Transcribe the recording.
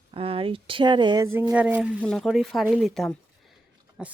আর ইঠারে জিঙ্গারে মনে করি ফাড়ি লিতাম।